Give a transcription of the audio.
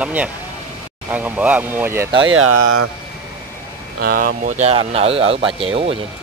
Lắm nha. Ân hôm bữa ông mua về tới mua cho anh ở Bà Chiểu rồi.